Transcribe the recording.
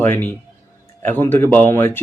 হয়নি। এখন থেকে বাবা মায়ের।